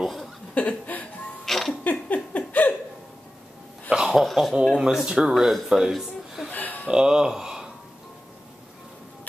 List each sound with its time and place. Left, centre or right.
0.0 s chuckle: centre
0.6 s chuckle: left
1.4 s music: centre
1.7 s a sound: left
3.9 s a sound: centre
4.2 s dog: centre
5.0 s speech: centre
5.3 s a man's voice: centre
6.5 s a sound: left
6.9 s speech: centre